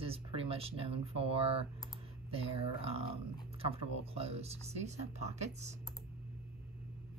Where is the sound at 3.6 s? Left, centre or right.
Centre.